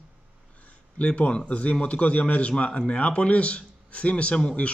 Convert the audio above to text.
Λοιπόν, Δημοτικό Διαμέρισμα Νεάπολης, θύμησε μου η.